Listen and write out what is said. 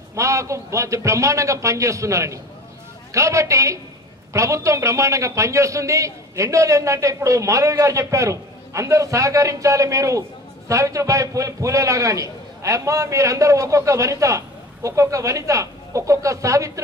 మాకు బ్రహ్మాండంగా పనిచేస్తున్నారని. కాబట్టి ప్రభుత్వం బ్రహ్మాండంగా పనిచేస్తుంది. రెండోది ఏంటంటే ఇప్పుడు మాధవి గారు చెప్పారు, అందరూ సహకరించాలి మీరు సావిత్రిబాయి పూలేలాగాని. అమ్మ మీరందరూ ఒక్కొక్క వనిత, ఒక్కొక్క వనిత, ఒక్కొక్క సావిత్రి.